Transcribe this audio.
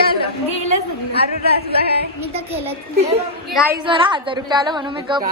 गेलंच. मी तर खेळत. गाईज, मला 1000 रुपये आलं म्हणून मी गप.